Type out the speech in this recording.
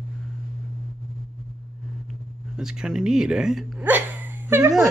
That's kind of neat, eh? Look at that.